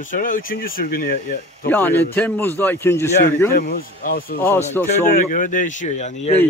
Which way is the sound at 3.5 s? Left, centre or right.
Left.